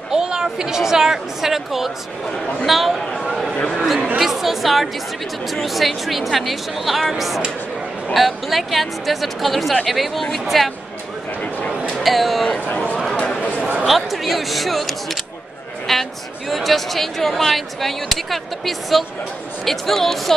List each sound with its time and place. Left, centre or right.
0.1 s a woman's voice: centre
12.0 s speech: centre
12.5 s a sound: left
13.8 s speech: centre